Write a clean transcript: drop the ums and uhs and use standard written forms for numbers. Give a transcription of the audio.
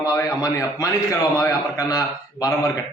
આવે, અમને અપમાનિત કરવામાં આવે, આ પ્રકારના વારંવાર ઘટના.